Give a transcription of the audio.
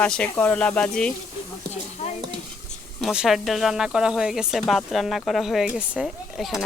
পাশে করলা ভাজি, মশার ডাল রান্না করা হয়ে গেছে, ভাত রান্না করা হয়ে গেছে। এখানে।